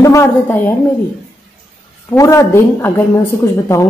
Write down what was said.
मार देता है यार मेरी। पूरा दिन अगर मैं उसे कुछ बताऊं।